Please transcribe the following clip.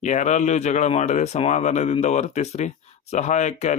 ಯಾರಲ್ಲಿಯೂ ಜಗಳ ಮಾಡದೆ ಸಮಾಧಾನದಿಂದ ವರ್ತಿಸ್ರಿ. ಸಹಾಯಕ್ಕೆ.